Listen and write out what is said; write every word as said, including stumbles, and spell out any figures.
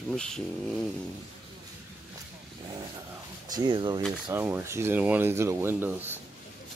Machine. Yeah. Tia's over here somewhere. She's in one of these little windows.